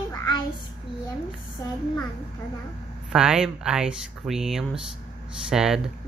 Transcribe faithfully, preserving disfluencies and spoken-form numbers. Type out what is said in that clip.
Ice cream, said Montero. Five ice creams, said.